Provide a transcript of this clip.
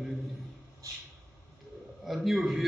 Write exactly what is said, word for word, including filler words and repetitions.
Людей. Одни уверены,